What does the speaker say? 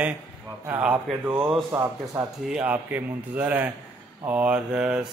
आपके दोस्त, आपके साथी आपके मुंतज़र हैं और।